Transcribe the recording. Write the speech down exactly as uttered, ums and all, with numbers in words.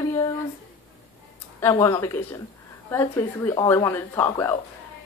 Videos. I'm going on vacation. That's basically all I wanted to talk about.